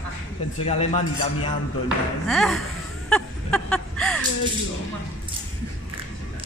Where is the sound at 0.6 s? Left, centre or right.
Centre.